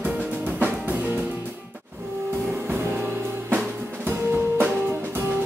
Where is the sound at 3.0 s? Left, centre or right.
Right.